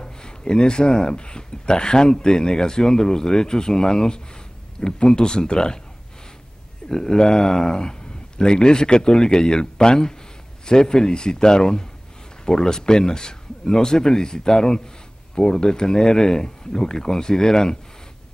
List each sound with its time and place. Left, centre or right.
0.0 s speech: left
6.9 s speech: left